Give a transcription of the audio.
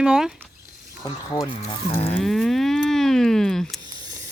มง ข้นๆนะคะ อืม